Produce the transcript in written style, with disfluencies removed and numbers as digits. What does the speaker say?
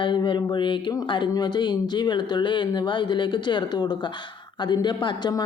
വരുമ്പോഴേക്കും അരിഞ്ഞു വെച്ച ഇഞ്ചി, വെളുത്തുള്ളി എന്നിവ ഇതിലേക്ക് ചേർത്ത് കൊടുക്കുക. അതിന്റെ പച്ചമണം.